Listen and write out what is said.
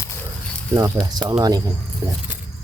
หน่อสองหน่อนี่นะ